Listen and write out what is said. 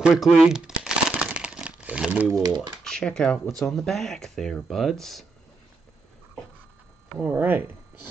Quickly, and then we will check out what's on the back there, buds. All right.